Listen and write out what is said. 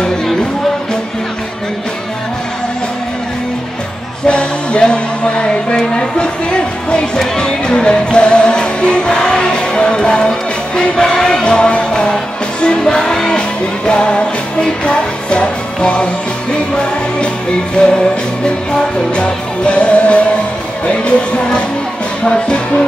ได้รู้ว่าคนที่ไม่ไปไหน ฉันยังไม่ไปไหนก็เสียให้ฉันได้ดูแลเธอได้ไหมนอนหลับได้ไหมนอนหลับใช่ไหม อยากให้พักสักผ่อนได้ไหมให้เธอนั้นพักหลับเลยไปกับฉันพาฉัน